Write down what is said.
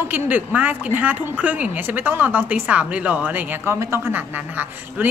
กินดึกมากกิน5 ทุ่มครึ่งอย่างเงี้ยฉันไม่ต้องนอนตอนตี 3เลยหรออะไรเงี้ยก็ไม่ต้องขนาดนั้นนะคะวันนี้